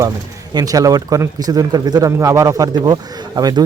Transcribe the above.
আমি ইনশাল্লাহ। ওয়েট করেন, কিছুদিনকার ভিতরে আমি আবার অফার দেবো। আমি।